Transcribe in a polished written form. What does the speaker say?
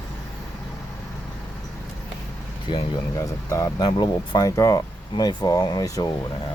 เครื่องยนต์ก็สตาร์ทนะครับ ระบบไฟก็ไม่ฟ้องไม่โชว์นะครับ